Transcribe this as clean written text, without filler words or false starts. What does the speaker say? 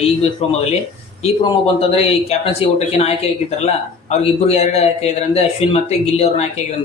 ಈ ಪ್ರೋಮೋದಲ್ಲಿ. ಈ ಪ್ರೋಮೋ ಬಂತಂದ್ರೆ ಈ ಕ್ಯಾಪ್ಟನ್ಸಿ ಓಟಕ್ಕೆ ಆಯ್ಕೆ ಆಗಿದ್ದಾರಲ್ಲ, ಅವ್ರಿಗೆ ಇಬ್ಬರು ಎರಡು ಆಯ್ಕೆ ಇದ್ದಾರೆ ಅಂದ್ರೆ ಅಶ್ವಿನ್ ಮತ್ತೆ ಗಿಲ್ಲಿ ಅವ್ರನ್ನ ಆಯ್ಕೆ ಆಗಿದ್ದಾರೆ.